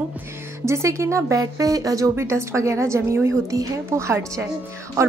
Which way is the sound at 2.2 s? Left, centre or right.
Right.